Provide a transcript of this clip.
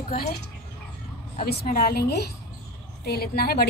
चुका है। अब इसमें डालेंगे तेल, इतना है बड़ी।